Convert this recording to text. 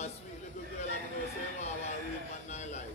A sweet little girl, I know say you have a real man in life.